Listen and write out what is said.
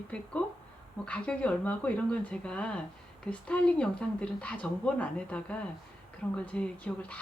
구입했고 뭐 가격이 얼마고 이런 건 제가 그 스타일링 영상들은 다 정보원 안에다가 그런 걸 제 기억을 다.